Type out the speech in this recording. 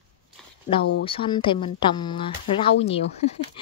Đầu xuân thì mình trồng rau nhiều.